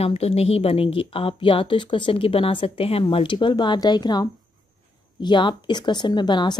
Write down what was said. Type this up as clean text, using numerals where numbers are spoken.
तो नहीं बनेंगी। आप या तो इस क्वेश्चन की बना सकते हैं मल्टीपल बार डायग्राम, या आप इस क्वेश्चन में बना।